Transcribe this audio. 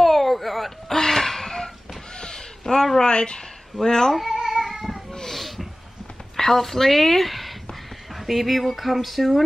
Oh God. All right. Well, hopefully baby will come soon.